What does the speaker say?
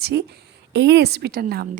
এই রেসিপিটার নাম।